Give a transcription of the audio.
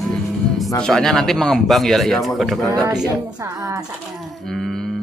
Soalnya nanti mengembang ya, ya godok itu tadi ya.